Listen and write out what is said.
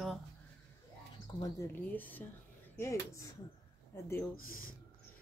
Ó, fica uma delícia. E é isso. Adeus.